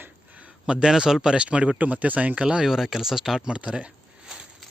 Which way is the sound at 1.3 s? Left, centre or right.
Right.